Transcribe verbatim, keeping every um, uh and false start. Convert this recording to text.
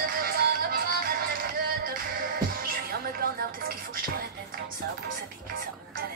Je suis en mode burn-out, est-ce qu'il faut que je te répète? Ça brûle, ça pique et ça remonte à la